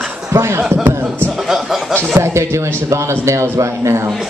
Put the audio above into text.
Right off the boat. She's back there doing Shavonna's nails right now.